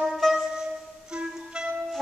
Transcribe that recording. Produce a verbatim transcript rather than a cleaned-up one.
(no speech)